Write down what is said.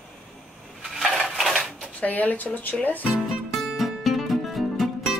O sea, ya le eché los chiles.